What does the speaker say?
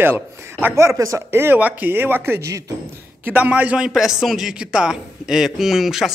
Agora, pessoal, eu acredito que dá mais uma impressão de que tá com um chassi.